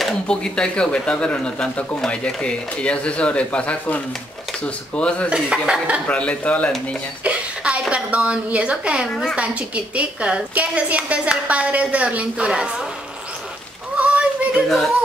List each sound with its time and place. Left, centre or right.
0.0 s speech: centre
5.3 s a woman's voice: centre
6.0 s speech: centre
7.2 s a sound: centre
7.9 s a woman's voice: centre
13.9 s honk: centre